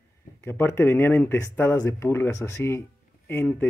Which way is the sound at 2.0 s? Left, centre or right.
Left.